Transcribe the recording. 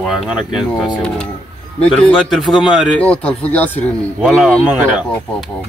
Wa ngana ken ta c'est bon. Mais téléphone ma re. Non, téléphone ya sireni. Voilà, amma ngara. Po, po, po.